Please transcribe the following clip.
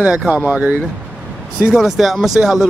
In that car, Margarita. She's gonna stay. I'm gonna show you how little.